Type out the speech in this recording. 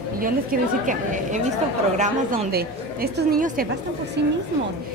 Y yo les quiero decir que he visto programas donde estos niños se bastan por sí mismos.